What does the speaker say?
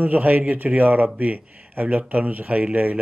Hayır getir ya Rabbi. Evlatlarımızı hayırlı eyle.